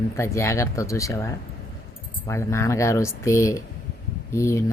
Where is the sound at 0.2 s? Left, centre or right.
Centre.